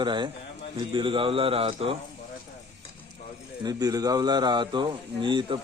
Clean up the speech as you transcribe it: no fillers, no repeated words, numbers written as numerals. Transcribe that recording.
आहे. मी बिलगावला राहतो. मी इथं.